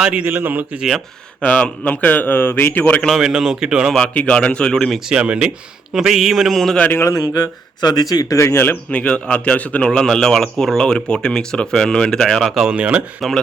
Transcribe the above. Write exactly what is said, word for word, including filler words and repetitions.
ആ രീതിയിൽ നമുക്ക് ചെയ്യാം. ആ, നമുക്ക് വെയിറ്റ് കുറയ്ക്കണോ വേണ്ടോ നോക്കിയിട്ട് വേണം ബാക്കി ഗാർഡൻ സോയിലൂടെ മിക്സ് ചെയ്യാൻ വേണ്ടി. അപ്പോൾ ഈ ഒരു മൂന്ന് കാര്യങ്ങൾ നിങ്ങൾക്ക് ശ്രദ്ധിച്ച് ഇട്ട് കഴിഞ്ഞാൽ നിങ്ങൾക്ക് അത്യാവശ്യത്തിനുള്ള നല്ല വളക്കൂറുള്ള ഒരു പോട്ടി മിക്സ് ഫേണിന് വേണ്ടി തയ്യാറാക്കാവുന്നതാണ്. നമ്മൾ.